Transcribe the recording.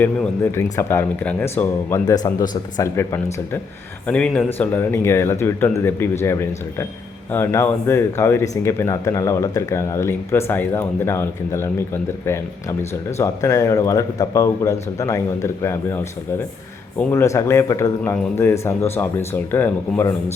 பேருமே வந்து ட்ரிங்க்ஸ் சாப்பிட ஆரம்பிக்கிறாங்க. ஸோ வந்த சந்தோஷத்தை செலிப்ரேட் பண்ணுன்னு சொல்லிட்டு நிவின் வந்து சொல்கிறாரு, நீங்கள் எல்லாத்தையும் விட்டு வந்தது எப்படி விஜய் அப்படின்னு சொல்லிட்டு. நான் வந்து காவேரி சிங்கப்பெண் அத்தை நல்லா வளர்த்துருக்காங்க, அதில் இம்ப்ரெஸ் ஆகி தான் வந்து நான் அவளுக்கு இந்த நிலைமைக்கு வந்திருக்கிறேன் அப்படின்னு சொல்லிட்டு. ஸோ அத்தனையோட வளர்ப்பு தப்பாகக்கூடாதுன்னு சொல்லிட்டு தான் நான் இங்கே வந்திருக்கிறேன் அப்படின்னு அவர் சொல்கிறாரு. உங்களை சகலையாக பெற்றதுக்கு நாங்கள் வந்து சந்தோஷம் அப்படின்னு சொல்லிட்டு நம்ம குமரன் வந்து.